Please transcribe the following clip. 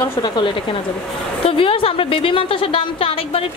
1100 টাকা হলে এটা কেনা যাবে। তো ভিউয়ার্স, আমরা বেবি মান্তাসার দামটা আরেকবার একটু